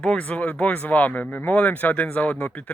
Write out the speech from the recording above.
Бог з вами. Ми молимося один за одного, підтримуємо.